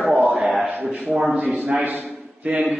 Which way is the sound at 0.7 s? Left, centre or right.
Centre.